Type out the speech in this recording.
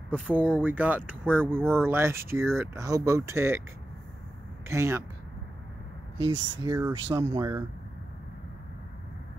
Before we got to where we were last year at the Hobotech camp. He's here somewhere.